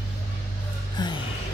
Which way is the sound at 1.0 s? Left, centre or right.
Centre.